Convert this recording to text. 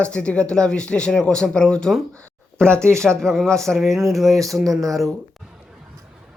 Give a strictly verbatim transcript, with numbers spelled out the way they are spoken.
స్థితిగతుల విశ్లేషణ కోసం ప్రభుత్వం ప్రతిష్టాత్మకంగా సర్వేను నిర్వహిస్తుందన్నారు.